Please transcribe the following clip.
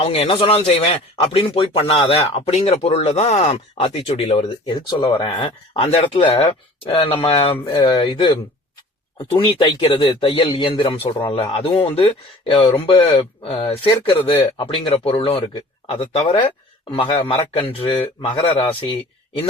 அவங்க என்ன சொன்னாலும் செய்வேன் அப்படின்னு போய் பண்ணாத அப்படிங்கிற பொருள்ல தான் ஆத்திச்சூடியில வருது. எதுக்கு சொல்ல வரேன், அந்த இடத்துல நம்ம இது துணி தைக்கிறது, தையல் இயந்திரம் சொல்றோம்ல, அதுவும் வந்து ரொம்ப சேர்க்கிறது அப்படிங்கிற பொருளும் இருக்கு. அதை தவிர மரக்கன்று, மகர ராசி, இந்த